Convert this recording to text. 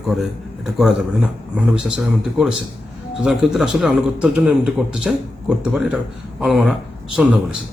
করে, এটা করা যাবে না। না, মহানবী সাল্লাল্লাহু আলাইহি ওয়াসাল্লাম এমনটি করেছেন। সুতরাং কেউ রাসূলের আনুগত্যের জন্য এমনটি করতে চায়, করতে পারে, এটা ওলামারা সুন্নাহ বলেছেন।